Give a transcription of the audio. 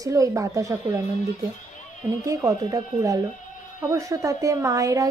ওই বাতাসা কুড়ানোর দিকে, মানে কে কতটা কুড়ালো। অবশ্য তাতে মায়েরা।